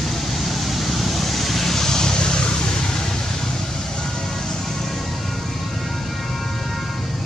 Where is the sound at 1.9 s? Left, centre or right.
Centre.